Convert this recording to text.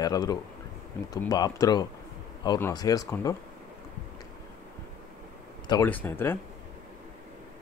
ಯಾರಾದರೂ ನಿಮ್ಗೆ ತುಂಬ ಆಪ್ತರು ಅವ್ರನ್ನ ಸೇರಿಸ್ಕೊಂಡು ತಗೊಳ್ಳಿ ಸ್ನೇಹಿತರೆ.